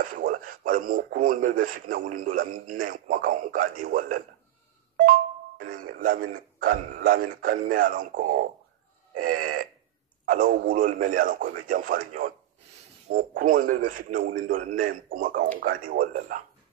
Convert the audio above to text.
Lafi wo la. Bari moo kuruŋolu mennu be fitina wulindoo la, n na ɲiŋ kumakaŋo n ka a dii wolu le la. Lamin Kan meŋ ye a loŋ ko, a la wo buloolu mennu ye a loŋ ko i be jamfariŋ ɲoo. Moo kuruŋolu mennu be fitina wulindoo la, n na ɲiŋ kumakaŋo n ka a dii wolu le la.